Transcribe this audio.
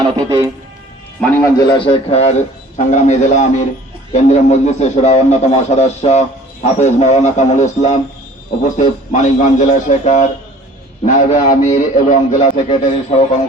অতিথি মানিকগঞ্জ জেলা শাখার সংগ্রামী জেলা আমির, কেন্দ্রীয় মজলিসে শুরা অন্যতম সদস্য হাফেজ মাওলানা কামরুল ইসলাম, উপস্থিত মানিকগঞ্জ জেলা শাখার নায়েবে আমির এবং জেলা সেক্রেটারি সহ।